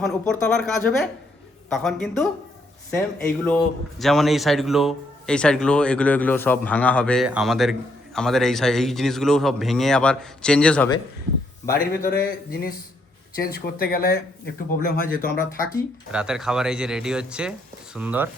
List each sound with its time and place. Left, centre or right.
0.0 s a man's voice: centre
3.4 s a man's voice: centre
11.7 s a man's voice: left
16.1 s a man's voice: centre